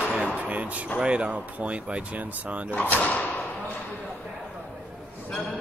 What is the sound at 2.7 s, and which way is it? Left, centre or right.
Speech, left.